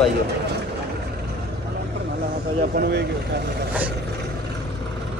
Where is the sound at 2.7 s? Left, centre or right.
Right.